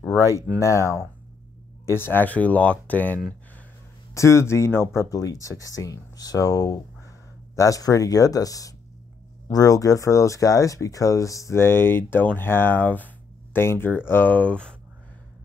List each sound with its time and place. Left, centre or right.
0.6 s speech: left
2.0 s speech: left
4.1 s speech: left
5.1 s speech: left
11.6 s speech: left; by 14.8 s centre